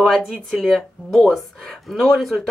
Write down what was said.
Руководители, босс. Но результат.